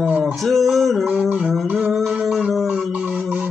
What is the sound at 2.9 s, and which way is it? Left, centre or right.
Music, right.